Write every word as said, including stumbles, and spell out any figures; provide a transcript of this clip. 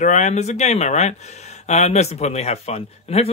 I am as a gamer, right? Uh, and most importantly, have fun. And hopefully